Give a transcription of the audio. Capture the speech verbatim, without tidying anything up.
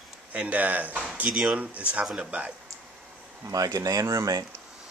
And uh, Gideon is having a bite. My Ghanaian roommate.